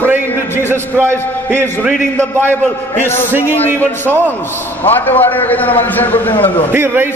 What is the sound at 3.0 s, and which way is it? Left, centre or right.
A man's voice, left.